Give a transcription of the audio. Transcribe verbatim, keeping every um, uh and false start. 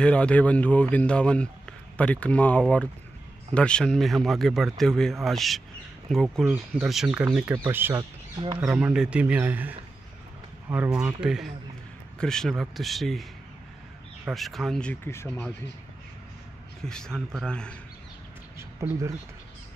राधे बंधुओं, वृंदावन परिक्रमा और दर्शन में हम आगे बढ़ते हुए आज गोकुल दर्शन करने के पश्चात रमन रेती में आए हैं और वहाँ पे कृष्ण भक्त श्री रसखान जी की समाधि के स्थान पर आए हैं। चप्पल उधर।